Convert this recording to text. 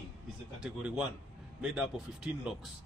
Is a category 1 made up of 15 locks.